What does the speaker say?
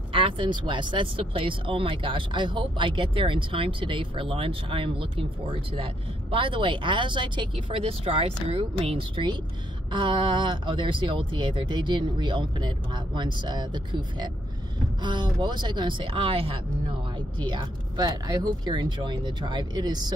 Athens West, that's the place. Oh my gosh, I hope I get there in time today for lunch. I am looking forward to that. By the way, as I take you for this drive through Main Street, oh, there's the old theater. They didn't reopen it once the coof hit. What was I going to say? I have no idea, but I hope you're enjoying the drive. It is so